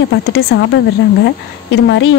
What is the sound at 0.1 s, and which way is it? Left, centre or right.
A woman's voice, left.